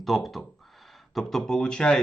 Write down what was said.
Тобто, виходить,